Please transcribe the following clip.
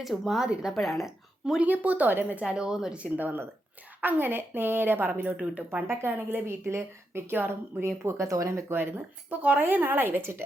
ചുമ്മാതിരുന്നപ്പോഴാണ് മുരിങ്ങപ്പൂ തോരൻ വെച്ചാലോ എന്നൊരു ചിന്ത വന്നത്. അങ്ങനെ നേരെ പറമ്പിലോട്ട് വിട്ടു. പണ്ടൊക്കെ ആണെങ്കിൽ വീട്ടിൽ മിക്കവാറും മുരിങ്ങപ്പൂവൊക്കെ തോരൻ വെക്കുമായിരുന്നു. ഇപ്പോൾ കുറേ നാളായി വെച്ചിട്ട്.